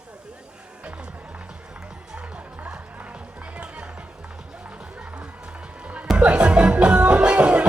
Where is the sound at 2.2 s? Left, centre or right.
Centre.